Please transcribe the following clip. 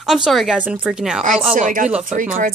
I'm sorry, guys, I'm freaking out. Alright, so I got the three cards.